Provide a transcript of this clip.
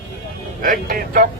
একটি চক্র।